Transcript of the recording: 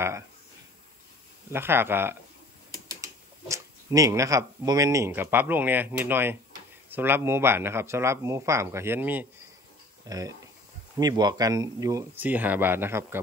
ราคาก็นิ่งนะครับ บ่แม่นนิ่ง ก็ปรับลงแหน่นิดหน่อย สำหรับหมูบ้านนะครับ สำหรับหมูฟาร์มก็เห็นมีบวกกันอยู่ 4-5 บาทนะครับ ก็